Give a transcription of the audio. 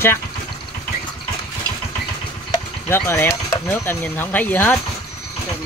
Sắc rất là đẹp, nước em nhìn không thấy gì hết.